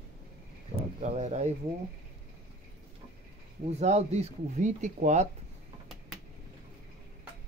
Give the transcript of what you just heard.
Pronto, galera, aí vou usar o disco 24.